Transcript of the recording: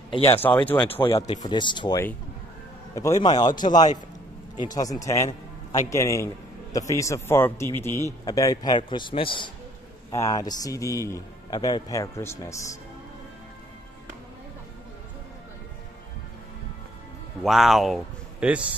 And yes, I'll be doing a toy update for this toy. I believe my Ultralife in 2010, I'm getting the Feast of Four DVD, A Very Pale Christmas, and the CD, A Very Pale Christmas. Wow, this